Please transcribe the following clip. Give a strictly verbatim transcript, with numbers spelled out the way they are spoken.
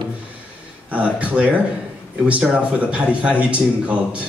Uh, Clare. And we start off with a Paddy Fahy tune called.